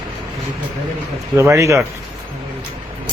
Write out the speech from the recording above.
বাইরি কাঠ।